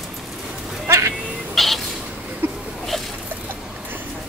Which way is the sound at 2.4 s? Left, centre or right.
Right.